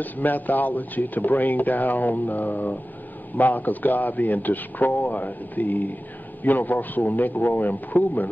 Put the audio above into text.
Methodology to bring down Marcus Garvey and destroy the Universal Negro Improvement.